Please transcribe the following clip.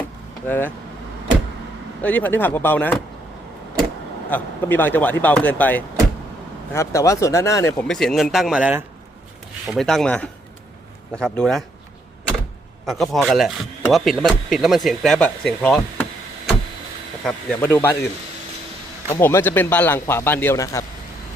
อะไรนะ เอ้ยนี่ผลักเบาๆนะ อ่ะก็มีบางจังหวะที่เบาเกินไป นะครับ แต่ว่าส่วนด้านหน้าเนี่ยผมไม่เสียเงินตั้งมาแล้วนะ ผมไปตั้งมานะครับ ดูนะ อ่ะก็พอกันแหละ แต่ว่าปิดแล้วมันเสียงแกร็บอะเสียงเพราะ นะครับ เดี๋ยวมาดูบานอื่น ของผมมันจะเป็นบานหลังขวาบานเดียวนะครับ